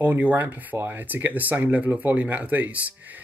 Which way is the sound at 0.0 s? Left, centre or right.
Right.